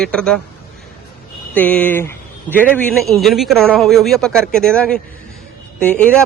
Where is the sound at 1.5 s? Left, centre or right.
Centre.